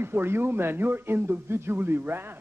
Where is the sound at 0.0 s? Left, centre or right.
Right.